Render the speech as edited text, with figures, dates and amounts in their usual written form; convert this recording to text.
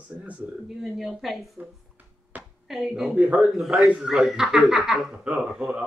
Sensitive. You and your Pacers. How you Don't be hurting the Pacers like this.